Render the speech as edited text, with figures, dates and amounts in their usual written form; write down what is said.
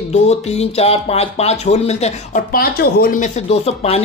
2 3 4 5 5 whole मिलते हैं और पांचों होल में से दोस्तों पानी।